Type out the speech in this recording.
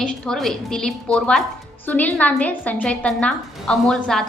Thorave, Dilip Porwal, Sunil Nande, Sanjay Tanna, Amol Jadhav.